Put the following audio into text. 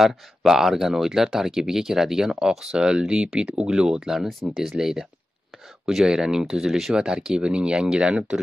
Va organoidlar tarkibiga kiradigan oqsil, lipid, uglevodlarni sintezlaydi. Hujayraning tuzilishi va tarkibining yangilanib.